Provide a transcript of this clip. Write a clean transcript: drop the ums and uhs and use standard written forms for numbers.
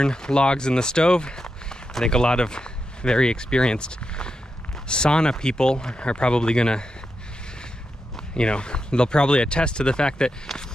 Logs in the stove. I think a lot of very experienced sauna people are probably gonna, you know, they'll probably attest to the fact that